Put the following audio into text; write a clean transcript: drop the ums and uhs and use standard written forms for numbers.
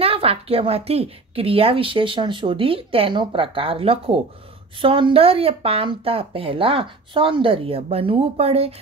વાક્યમાંથી ક્રિયા વિશેષણ શોધી તેનો પ્રકાર લખો. સૌંદર્ય પામતા પહેલા સૌંદર્ય બનવું પડે.